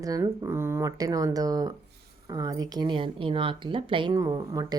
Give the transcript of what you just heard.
ನಾನು ಮೊಟ್ಟೆನ ಒಂದು ಅದಕ್ಕೇನು ಏನೂ ಹಾಕಲಿಲ್ಲ, ಪ್ಲೈನ್ ಮೊಟ್ಟೆ.